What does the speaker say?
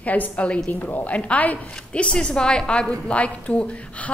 has a leading role. And this is why I would like to